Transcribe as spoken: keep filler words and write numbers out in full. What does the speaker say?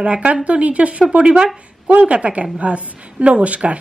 একান্ত নিজস্ব পরিবার, কলকাতা ক্যানভাস। নমস্কার।